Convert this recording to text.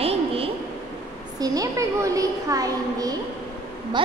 सीने पे गोली खाएंगे।